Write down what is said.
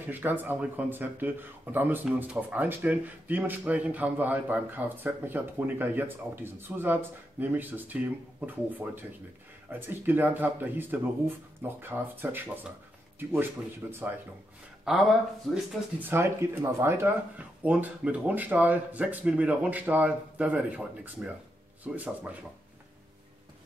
Ganz andere Konzepte und da müssen wir uns drauf einstellen. Dementsprechend haben wir halt beim Kfz-Mechatroniker jetzt auch diesen Zusatz, nämlich System- und Hochvolttechnik. Als ich gelernt habe, da hieß der Beruf noch Kfz-Schlosser, die ursprüngliche Bezeichnung. Aber so ist das, die Zeit geht immer weiter und mit Rundstahl, 6 mm Rundstahl, da werde ich heute nichts mehr. So ist das manchmal.